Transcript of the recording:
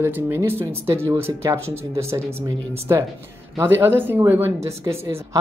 Menu. So instead you will see captions in the settings menu instead. Now the other thing we're going to discuss is